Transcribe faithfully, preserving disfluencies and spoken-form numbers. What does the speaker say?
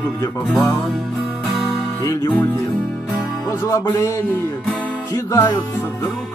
Где попало, и люди в озлоблении кидаются друг.